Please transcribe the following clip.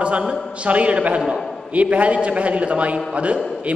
ප්‍රසන්න ශරීරයට පැහැදුනා. ඒ පැහැදිච්ච පැහැදිල්ල තමයි අද මේ.